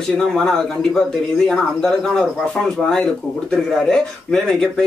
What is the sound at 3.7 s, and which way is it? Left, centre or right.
Speech, centre.